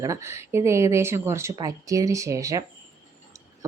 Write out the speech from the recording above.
ഇത് ഏകദേശം കുറച്ച് പറ്റിയതിന് ശേഷം.